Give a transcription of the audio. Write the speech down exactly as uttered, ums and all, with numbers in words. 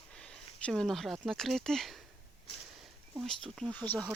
Чи виноград накрити. Ось тут ми позагортали.